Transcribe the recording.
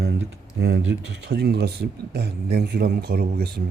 터진 것 같습니다. 냉수를 한번 걸어 보겠습니다.